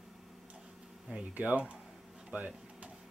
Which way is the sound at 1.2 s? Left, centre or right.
Right.